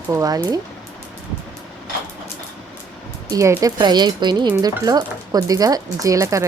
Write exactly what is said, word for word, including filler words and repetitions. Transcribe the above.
కోవాలి. ఇవి అయితే ఫ్రై అయిపోయినాయి. ఇందుట్లో కొద్దిగా జీలకర్ర.